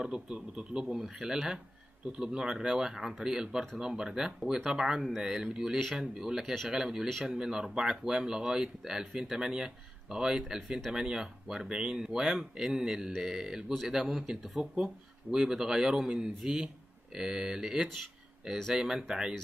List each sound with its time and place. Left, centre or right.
0.0 s speech: centre